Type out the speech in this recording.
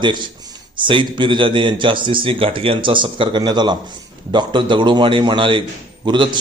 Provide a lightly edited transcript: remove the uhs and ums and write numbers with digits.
अध्यक्ष सईद पीरजादे यांच्या हस्ते श्री घाटगे यांचा सत्कार करण्यात आला. डॉक्टर दगडू माने म्हणाले, गुरुदत्त.